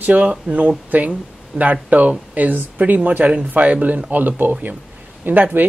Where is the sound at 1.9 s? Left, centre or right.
Right.